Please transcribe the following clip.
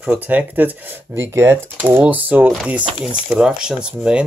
protected. We get also this instructions manual.